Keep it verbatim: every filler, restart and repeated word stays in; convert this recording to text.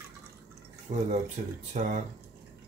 Fill it up to the top.